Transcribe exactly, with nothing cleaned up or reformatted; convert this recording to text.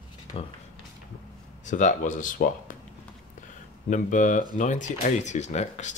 Oh. So that was a swap. Number ninety-eight is next.